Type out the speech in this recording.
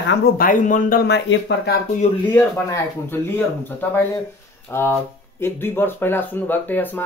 हाम्रो वायुमण्डलमा एक प्रकारको यो लेयर बनाएको हुन्छ, लेयर हुन्छ। तपाईँले 1-2 वर्ष पहिला सुन्नुभएको थियो, यसमा।